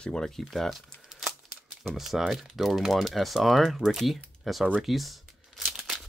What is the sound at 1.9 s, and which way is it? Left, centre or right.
Speech, centre.